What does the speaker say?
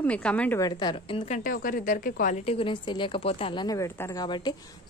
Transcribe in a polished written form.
మీ comment పెడతారు. ఎందుకంటే ఒకరిద్దరికి quality గురించి తెలియకపోతే అలానే పెడతారు కాబట్టి.